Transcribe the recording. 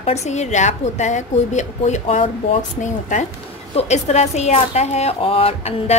से ये रैप होता है, कोई और बॉक्स नहीं होता है। तो इस तरह से ये आता है और अंदर।